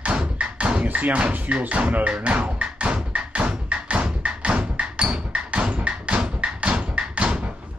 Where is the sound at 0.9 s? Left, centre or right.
Right.